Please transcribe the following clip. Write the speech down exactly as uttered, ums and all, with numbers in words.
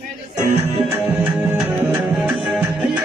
(no speech)